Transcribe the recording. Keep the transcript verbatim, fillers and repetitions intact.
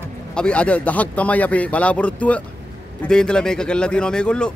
අපි අද දහක් තමයි අපේ බලාපොරොත්තුව. උදේ ඉඳලා මේක කරලා තියෙනවා මේගොල්ලෝ.